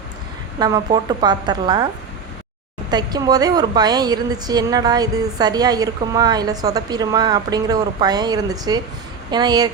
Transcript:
நம்ம போட்டு பார்த்துடலாம். தைக்கும்போதே ஒரு பயம் இருந்துச்சு, என்னடா இது சரியாக இருக்குமா இல்லை சொதப்பிடுமா அப்படிங்கிற ஒரு பயம் இருந்துச்சு. ஏன்னா.